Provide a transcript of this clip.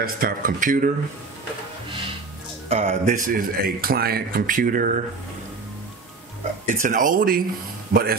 Desktop computer. This is a client computer. It's an oldie, but